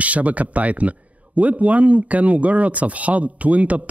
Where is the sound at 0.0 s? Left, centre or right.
Right.